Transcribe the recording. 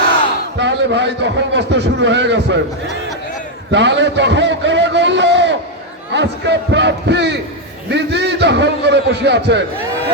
তাহলে ভাই দখলবস্ত শুরু হয়ে গেছে। তাহলে দখল করে করলো, আজকে প্রার্থী নিজেই দখল করে বসে আছেন।